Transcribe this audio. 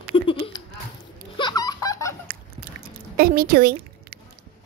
That's me chewing.